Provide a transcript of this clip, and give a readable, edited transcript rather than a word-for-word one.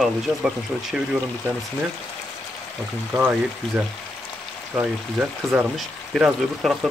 Alacağız. Bakın şöyle çeviriyorum bir tanesini. Bakın gayet güzel. Gayet güzel kızarmış. Biraz da öbür tarafta.